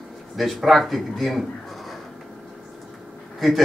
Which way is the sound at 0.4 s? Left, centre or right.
Centre.